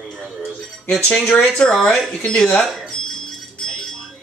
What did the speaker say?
You gonna change your answer? All right, you can do that.